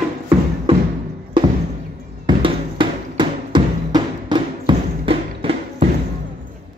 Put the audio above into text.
(no speech)